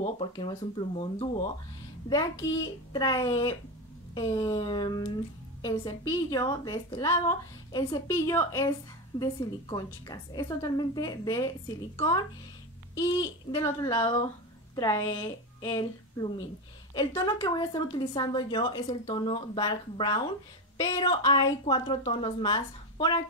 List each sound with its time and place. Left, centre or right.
0.0 s speech: centre
12.9 s a woman's voice: centre